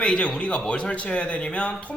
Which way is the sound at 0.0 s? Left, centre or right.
Centre.